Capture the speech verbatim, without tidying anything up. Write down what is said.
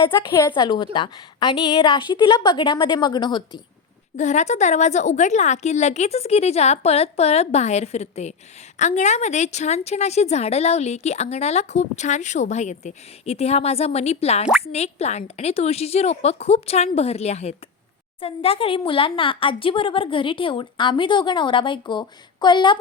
त्याचा खेळ चालू होता आणि राशी तिला बघण्यामध्ये मग्न होती. घराचा दरवाजा उघडला की लगेचच गिरिजा पळत पळत बाहेर फिरते. अंगणामध्ये छान छान अशी झाडं लावली की अंगणाला खूप छान शोभा येते. इथे हा माझा मनी plant, snake plant आणि तुळशीची रोपं खूप छान बहरली आहेत. संध्याकाळी मुलांना आजीबरोबर घरी ठेवून आम्ही दोघं नवरा बायको कोल्हापूर.